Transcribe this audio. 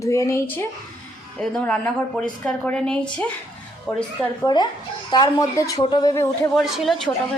ধুয়ে নিয়েছে, একদম রান্নাঘর পরিষ্কার করে নিয়েছে। পরিষ্কার করে তার মধ্যে ছোট বেবি উঠে পড়ছিল, ছোট।